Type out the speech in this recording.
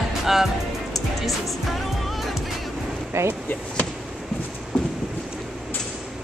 Deuces. Right? Yeah.